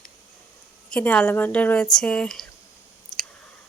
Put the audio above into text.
এখানে আলামান্ডা রয়েছে।